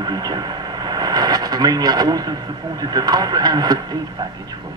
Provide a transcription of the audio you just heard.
Region. Romania also supported the comprehensive aid package for